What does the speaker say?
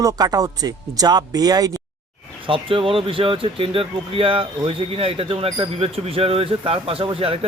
কাটা হচ্ছে, যা বেআইনি। সবচেয়ে বড় বিষয় হচ্ছে টেন্ডার প্রক্রিয়া হয়েছে কিনা, এটা যেমন একটা বিবেচ্য বিষয় রয়েছে, তার পাশাপাশি আরেকটা।